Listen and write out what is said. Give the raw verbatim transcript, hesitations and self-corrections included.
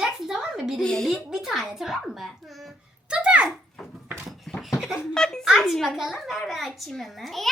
Tamam mı birine? Bir, bir tane, tamam mı? Tutun. Aç bakalım, ver ben açayım hemen.